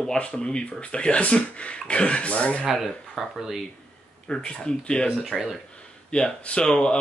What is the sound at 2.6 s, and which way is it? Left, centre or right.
Speech, centre.